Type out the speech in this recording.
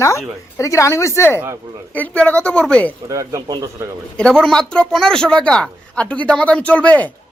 না? জি ভাই। এটা কি রানিং হয়েছে? হ্যাঁ, ফুল রানিং। এই পেয়ারা কত পড়বে? ওটা একদম 1500 টাকা ভাই। এটা পড়বে মাত্র 1500 টাকা। আর টুকি দামাদামি চলবে?